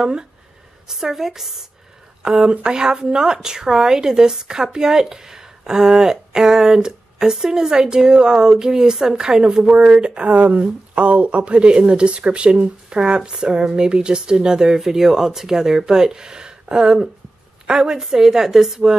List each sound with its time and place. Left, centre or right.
0.0 s a woman's voice: centre
2.2 s a woman's voice: right
10.0 s a woman's voice: right; by 18.9 s centre